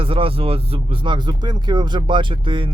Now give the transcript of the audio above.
Зразу от знак зупинки ви вже бачите.